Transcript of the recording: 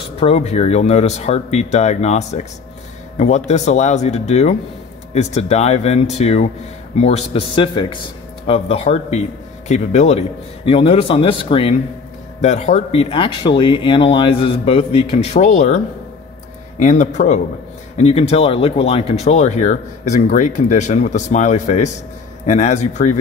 Probe here, you'll notice heartbeat diagnostics. And what this allows you to do is to dive into more specifics of the heartbeat capability. And you'll notice on this screen that heartbeat actually analyzes both the controller and the probe. And you can tell our Liquiline controller here is in great condition with a smiley face. And as you